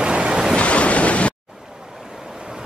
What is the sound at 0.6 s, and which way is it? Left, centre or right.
Waves, left.